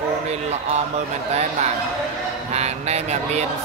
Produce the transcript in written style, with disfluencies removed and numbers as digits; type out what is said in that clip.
នេះល្អមើលមែនតើបាទខាងនេះមាន។